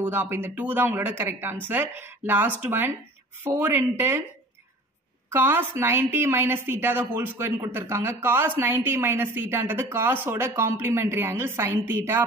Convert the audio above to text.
2 தான். அப்போ இந்த 2 தான் உங்களோட correct answer. Last one, 4 into cos 90 minus theta the whole ஸ்கொயர்னு கொடுத்துருக்காங்க. Cos 90 minus தீட்டான்றது காசோட complimentary angle sine theta.